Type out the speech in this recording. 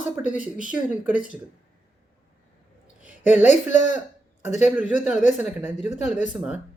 ஆசைப்பட்ட விஷயம் எனக்கு கிடைச்சிருக்குது. என் லைஃப்பில் அந்த டைமில் ஒரு 24 வயசு எனக்கு. இந்த 24 வயசுமா.